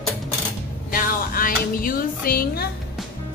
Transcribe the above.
Now I am using